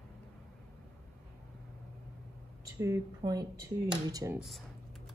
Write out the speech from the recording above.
2.2 newtons.